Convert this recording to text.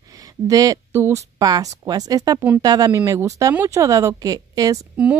de tus Pascuas. Esta puntada a mí me gusta mucho, dado que es muy